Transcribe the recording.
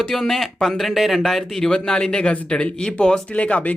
21/12/2024 ഗസറ്റഡിൽ ഈ പോസ്റ്റിലേക്ക്.